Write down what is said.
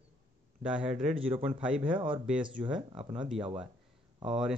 Dihydrate 0.5 है और base जो है अपना दिया हुआ है। और।